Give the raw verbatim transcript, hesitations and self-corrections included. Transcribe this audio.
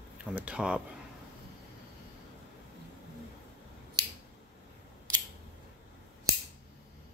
On the top.